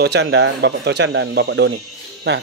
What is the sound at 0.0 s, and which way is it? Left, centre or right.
Speech, right.